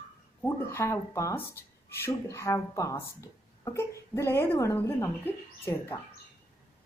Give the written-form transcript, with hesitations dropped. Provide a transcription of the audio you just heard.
Could have passed, should have passed. Okay, ഇതിലേത് വേണമെങ്കിലും നമുക്ക് ചേർക്കാം.